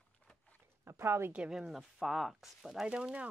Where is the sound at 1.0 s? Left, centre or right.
Right.